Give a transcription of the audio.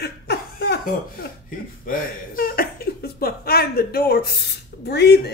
He fast. He was behind the door breathing.